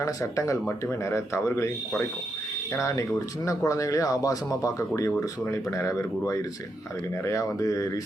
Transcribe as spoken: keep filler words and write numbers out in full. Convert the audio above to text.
சட்டங்கள் மட்டுமே நிறையா தவறுகளையும் குறைக்கும். ஏன்னா இன்றைக்கி ஒரு சின்ன குழந்தைங்களையும் ஆபாசமாக பார்க்கக்கூடிய ஒரு சூழ்நிலை இப்போ நிறையா பேருக்கு உருவாகிருச்சு. அதுக்கு நிறையா வந்து ரீசன்.